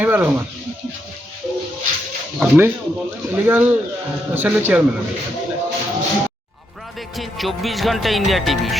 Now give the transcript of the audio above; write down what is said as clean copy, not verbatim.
রহমান। আপনি? লিগাল সেলের চেয়ারম্যান আমি। আপনারা দেখছেন 24 ঘন্টা ইন্ডিয়া টিভি।